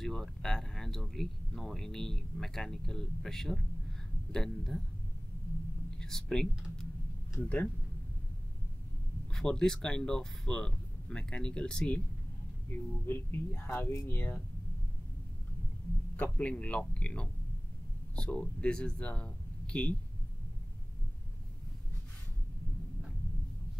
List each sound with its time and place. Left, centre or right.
0.0 s speech: centre
5.9 s speech: centre
9.3 s speech: centre
12.7 s speech: left
16.2 s speech: centre